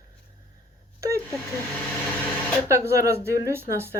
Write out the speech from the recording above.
Та й таке. Я так зараз дивлюсь на себе.